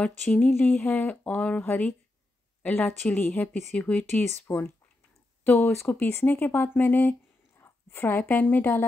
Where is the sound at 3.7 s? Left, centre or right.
Centre.